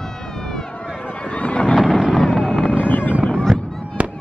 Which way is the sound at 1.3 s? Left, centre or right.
Left.